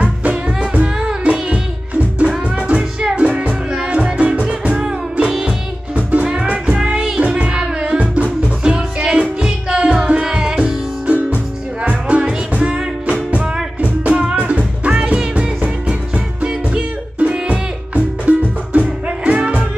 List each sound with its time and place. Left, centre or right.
0.0 s music: right
0.8 s music: centre
2.0 s music: right